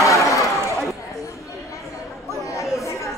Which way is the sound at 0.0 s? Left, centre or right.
Left.